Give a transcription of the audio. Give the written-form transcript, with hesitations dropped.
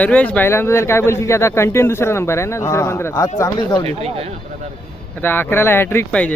सर्वेश, बैलांबद्दल काय बोलशील की आता कंटिन्यू दुसरा नंबर आहे ना, दुसऱ्या पंधरा? आज चांगलीच धावली. आता 11ला हॅट्रिक पाहिजे.